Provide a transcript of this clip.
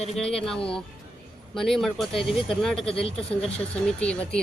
ನಾವು ಮನವಿ ಮಾಡ್ಕೊಳ್ತಾ ಇದ್ದೀವಿ ಕರ್ನಾಟಕ ದಲಿತ ಸಂಘರ್ಷ ಸಮಿತಿ ವತಿಯಿಂದ.